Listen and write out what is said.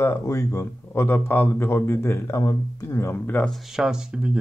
Uygun. O da pahalı bir hobi değil ama bilmiyorum, biraz şans gibi.